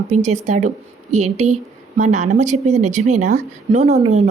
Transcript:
పంపించేస్తాడు. ఏంటి, మా నాన్నమ్మ చెప్పింది నిజమేనా? No no no.